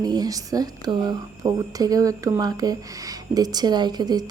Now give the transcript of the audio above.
নিয়ে এসছে। তো প্রভুর থেকেও একটু মাকে দিচ্ছে, রাইকে দিচ্ছে।